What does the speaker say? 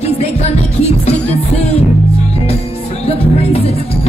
They gonna keep sticking sing the praises.